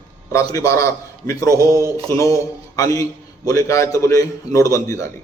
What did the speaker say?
रात्री 12, मित्र हो सुनो, आणि बोले काय, तर बोले नोटबंदी झाली.